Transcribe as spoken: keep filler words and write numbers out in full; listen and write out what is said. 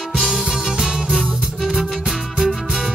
(no speech)